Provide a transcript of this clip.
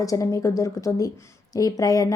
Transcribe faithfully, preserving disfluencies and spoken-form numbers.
ఆలోచన మీకు దొరుకుతుంది. ఈ ప్రయాణం.